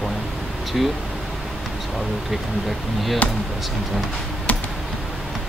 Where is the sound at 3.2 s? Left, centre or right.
Left.